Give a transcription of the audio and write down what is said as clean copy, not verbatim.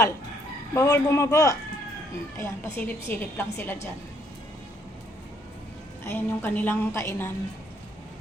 Bawal bumaba. Ayan, pasilip-silip lang sila dyan. Ayan yung kanilang kainan.